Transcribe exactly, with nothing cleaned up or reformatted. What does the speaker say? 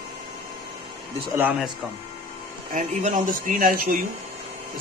This alarm has come, and even on the screen I'll show you.